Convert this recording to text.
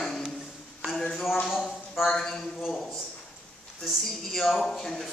Under normal bargaining rules. The CEO can